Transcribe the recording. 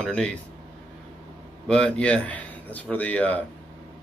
Underneath. But yeah, that's for the.